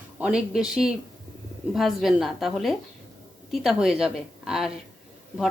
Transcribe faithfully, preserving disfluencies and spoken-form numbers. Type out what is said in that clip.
অনেক বেশি ভাজবেন না, তাহলে তিতা হয়ে যাবে। আর।